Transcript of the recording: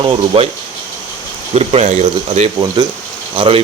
ரூபாய் விற்பனையாகிறது. அதே போன்று அரளி.